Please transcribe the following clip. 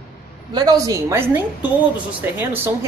Legalzinho, mas nem todos os terrenos são